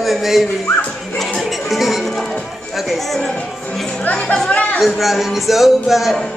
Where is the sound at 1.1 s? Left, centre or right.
Centre.